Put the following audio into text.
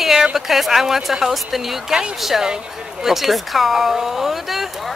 Here because I want to host the new game show, which is called.